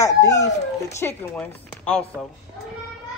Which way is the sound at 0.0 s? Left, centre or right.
Centre.